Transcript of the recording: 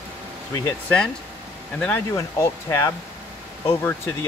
So we hit send, and then I do an Alt-Tab over to the